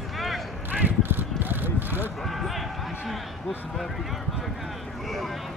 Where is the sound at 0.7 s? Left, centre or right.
Right.